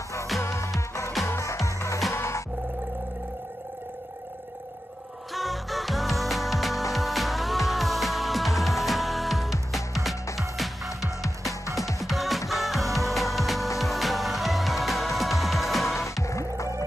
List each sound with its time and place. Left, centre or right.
0.4 s music: left
5.3 s music: centre
12.0 s music: centre
16.0 s music: left